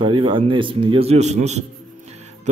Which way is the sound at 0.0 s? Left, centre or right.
Right.